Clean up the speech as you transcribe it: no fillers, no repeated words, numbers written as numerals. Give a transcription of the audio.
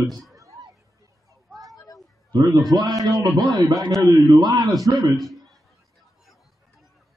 There's a flag on the play back near the line of scrimmage.